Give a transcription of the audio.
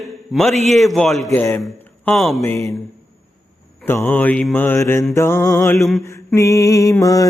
மரியே வாழ்க. ஆமேன். தாய் மறந்தாலும் நீ.